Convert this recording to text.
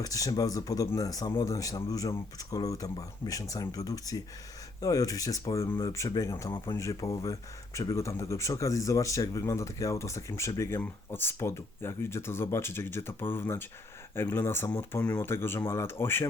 Praktycznie bardzo podobne samochody, się tam różnią, oprócz koloru tam miesiącami produkcji. No i oczywiście sporym przebiegiem, tam ma poniżej połowy przebiegu tamtego. Przy okazji zobaczcie, jak wygląda takie auto z takim przebiegiem od spodu. Jak idzie to zobaczyć, jak idzie to porównać, jak wygląda samochód pomimo tego, że ma lat 8.